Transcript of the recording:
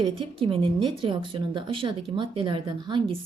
Evet, tepkimenin net reaksiyonunda aşağıdaki maddelerden hangisi